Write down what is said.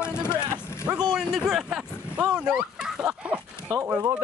In the grass! We're going in the grass! Oh no! Oh, we're going.